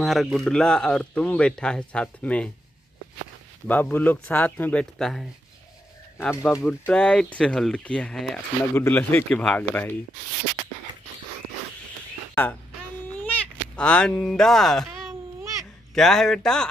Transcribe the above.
तुम्हारा गुडला और तुम बैठा है साथ में, बाबू लोग साथ में बैठता है। अब बाबू टाइट से होल्ड किया है, अपना गुडला लेके भाग रहा है। अंडा क्या है बेटा?